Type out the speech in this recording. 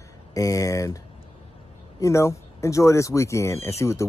And, you know, enjoy this weekend and see what the